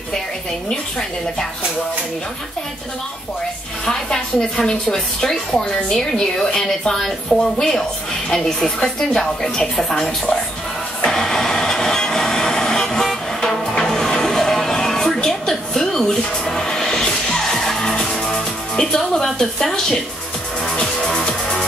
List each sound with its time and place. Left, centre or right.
3.8 s a woman's voice: centre
11.1 s vehicle: centre
12.8 s music: centre
18.9 s a woman's voice: centre
20.7 s music: centre